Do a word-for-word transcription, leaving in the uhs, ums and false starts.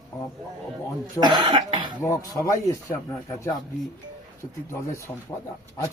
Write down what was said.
অ- অঞ্চল, ব্লক সবাই এসছে আপনার কাছে। আপনি সত্যি দলের সম্পদ।